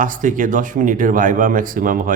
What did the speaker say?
5 থেকে 10 মিনিটের viva maximum হয়।